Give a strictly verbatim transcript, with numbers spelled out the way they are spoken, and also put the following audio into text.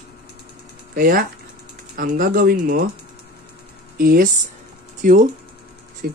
Kaya, ang gagawin mo is Q.